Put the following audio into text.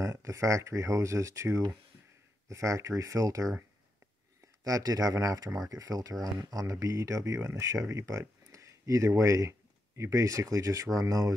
The factory hoses to the factory filter. That did have an aftermarket filter on the BEW and the Chevy, but either way, you basically just run those.